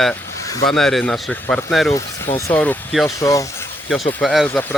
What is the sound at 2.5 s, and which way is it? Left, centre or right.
Speech, left.